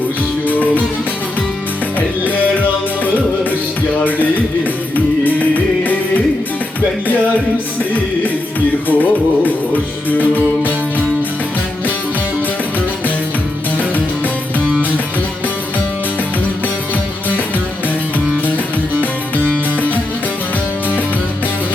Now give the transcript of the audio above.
Eller almış yarimi, ben yarimsiz bir hoşum.